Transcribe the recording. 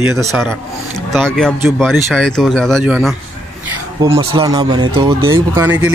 दिया था सारा, ताकि अब जो बारिश आए तो ज़्यादा जो है ना वो मसला ना बने। तो देग पकाने के।